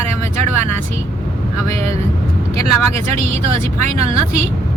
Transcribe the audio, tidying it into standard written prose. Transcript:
અમે ચડવાના છીએ. હવે કેટલા વાગે ચડી એ તો હજી ફાઇનલ નથી.